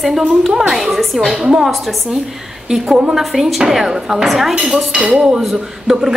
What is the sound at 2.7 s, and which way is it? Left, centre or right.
A woman's voice, centre.